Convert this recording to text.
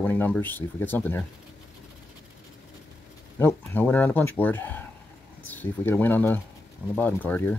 Winning numbers. See if we get something here. Nope, no winner on the punch board. Let's see if we get a win on the bottom card here.